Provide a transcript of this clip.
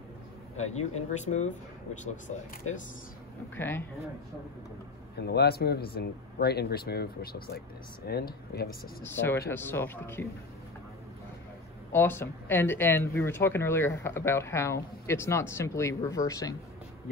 A U inverse move, which looks like this. Okay. And the last move is a right inverse move, which looks like this. And we have a system. So it has solved the cube. Awesome. And we were talking earlier about how it's not simply reversing.